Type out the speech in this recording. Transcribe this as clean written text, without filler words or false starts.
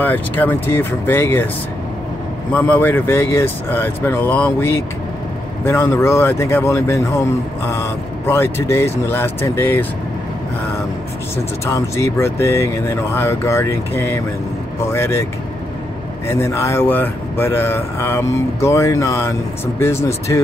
It's coming to you from Vegas. I'm on my way to Vegas. It's been a long week. Been on the road. I think I've only been home probably 2 days in the last 10 days since the Tom Zebra thing, and then Ohio Guardian came, and Poetic, and then Iowa. But I'm going on some business too.